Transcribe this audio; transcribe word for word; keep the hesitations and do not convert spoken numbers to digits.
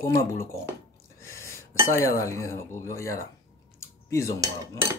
ကိုမဘူးလို့ကောင်းအစရတာလေးနဲ့ဆိုတော့ပို့ပြောရတာပြည့်စုံသွားတော့နော်။